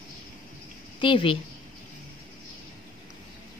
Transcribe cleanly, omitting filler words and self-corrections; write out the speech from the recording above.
TV.